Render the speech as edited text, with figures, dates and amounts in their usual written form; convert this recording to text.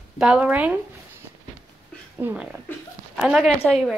Balarang. Oh my god. I'm not going to tell you where.